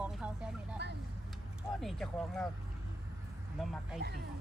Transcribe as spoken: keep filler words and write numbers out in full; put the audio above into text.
ของเขาแถวนี้ได้ ก็นี่เจ้าของเราเรามาไกลตี